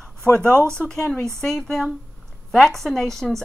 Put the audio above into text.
For those who can receive them, vaccinations